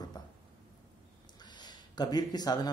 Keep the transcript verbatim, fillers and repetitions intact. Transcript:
कृपा। कबीर की साधना।